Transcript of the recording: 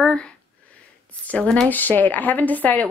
Still a nice shade. I haven't decided